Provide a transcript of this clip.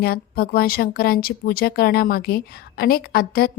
भगवान शंकरांची पूजा करण्यामागे अनेक आध्यात्मिक.